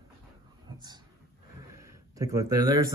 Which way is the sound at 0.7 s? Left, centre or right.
Centre.